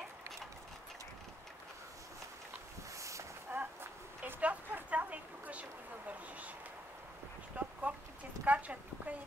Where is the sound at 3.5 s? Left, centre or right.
Right.